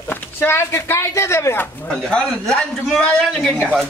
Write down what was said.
Sir के काटे देबे हम। चल लाइन मोबाइल ने। मोबाइल।